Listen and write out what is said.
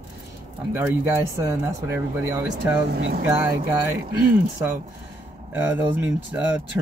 Are you guys son? That's what everybody always tells me. Guy, guy. So those mean.